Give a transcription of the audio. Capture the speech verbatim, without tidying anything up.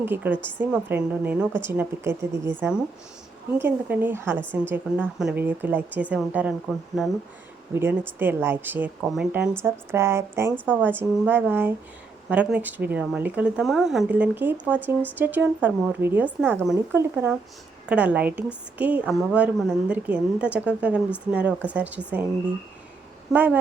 ఇంక ఇక్కడ వచ్చేసి మా ఫ్రెండ్ నేను ఒక చిన్న పిక్ అయితే దిగేసాము. ఇంకెందుకండి ఆలస్యం చేయకుండా మన వీడియోకి లైక్ చేసే ఉంటారనుకుంటున్నాను. వీడియో నచ్చితే like, share, comment and subscribe. Thanks for watching. Bye bye. మరొక నెక్స్ట్ వీడియోలో మళ్ళీ కలుద్దామా? Until then keep watching, stay tuned for more videos. Nagamani Kollipara. ఇక్కడ లైటింగ్స్కి అమ్మవారు మనందరికీ ఎంత చక్కగా కనిపిస్తున్నారో ఒకసారి చూసేయండి. Bye bye.